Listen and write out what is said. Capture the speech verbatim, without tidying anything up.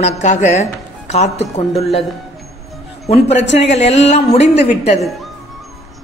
உனக்காக காத்து கொண்டுள்ளது. உன் பிரச்சனைகள் எல்லாம் முடிந்து விட்டது.